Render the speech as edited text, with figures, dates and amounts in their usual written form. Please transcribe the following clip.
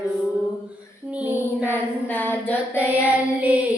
ನೀ ನನ್ನ ಜೊತೆಯಲ್ಲಿ.